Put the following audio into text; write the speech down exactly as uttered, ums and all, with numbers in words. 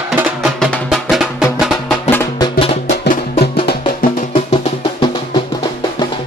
(no speech)